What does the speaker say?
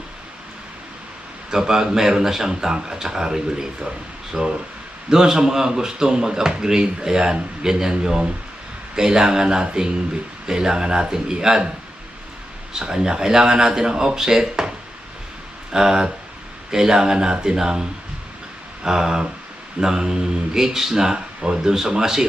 Kapag meron na siyang tank at saka regulator. So, doon sa mga gustong mag-upgrade, ayan, ganyan yung kailangan natin i-add sa kanya. Kailangan natin ng offset at kailangan natin ng gauge na o doon sa mga